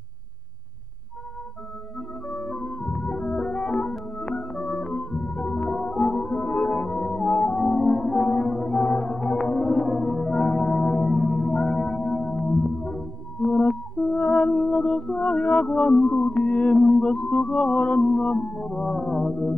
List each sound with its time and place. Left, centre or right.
2.0 s music: left
18.7 s music: centre